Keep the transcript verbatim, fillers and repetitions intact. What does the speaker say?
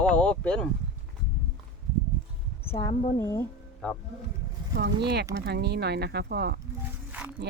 ว่าโอ้เป็น สามบ่หนี ครับ ลองแยกมาทางนี้หน่อยนะคะพ่อ